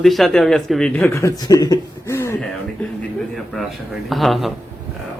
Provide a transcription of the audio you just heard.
সাথে আমি আজকে ভিডিও করছি। হ্যাঁ, অনেক দীর্ঘদিন আপনার আসা হয়নি। হ্যাঁ।